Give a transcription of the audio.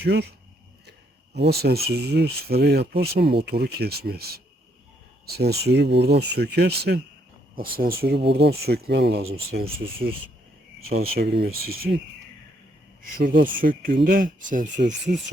Ama sensörsüz fren yaparsan motoru kesmez. Sensörü buradan sökersen, bak sensörü buradan sökmen lazım sensörsüz çalışabilmesi için. Şuradan söktüğünde sensörsüz.